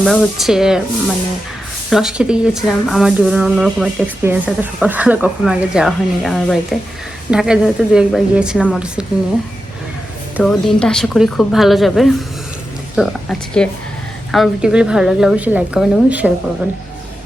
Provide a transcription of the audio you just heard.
আমরা হচ্ছে মানে রস খেতে গিয়েছিলাম। আমার জীবনের অন্যরকম একটা এক্সপিরিয়েন্স। এত সকালবেলা কখনো আগে যাওয়া হয়নি আমার বাড়িতে। ঢাকায় যেহেতু দু একবার গিয়েছিলাম মোটরসাইকেল নিয়ে। তো দিনটা আশা করি খুব ভালো যাবে। তো আজকে আমার ভিডিওগুলি ভালো লাগলে অবশ্যই লাইক, কমেন্ট এবং শেয়ার করবেন।